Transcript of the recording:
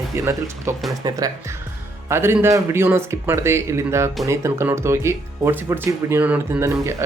ಮಾಹಿತಿಯನ್ನು ತಿಳಿಸ್ಕೊಡ್ತಾ ಹೋಗ್ತೇನೆ ಸ್ನೇಹಿತರೆ. ಆದ್ದರಿಂದ ವಿಡಿಯೋನ ಸ್ಕಿಪ್ ಮಾಡದೆ ಇಲ್ಲಿಂದ ಕೊನೆ ತನಕ ನೋಡ್ತಾ ಹೋಗಿ. ಓಡಿಸಿ ಪಡಿಸಿ ವಿಡಿಯೋನ ನೋಡೋದ್ರಿಂದ ನಿಮಗೆ.